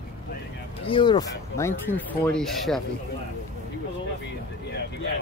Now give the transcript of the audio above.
Beautiful 1940 Chevy.